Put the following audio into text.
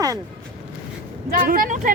যান যান, উঠেন।